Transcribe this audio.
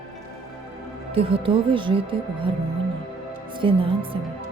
Ти готовий жити у гармонії з фінансами.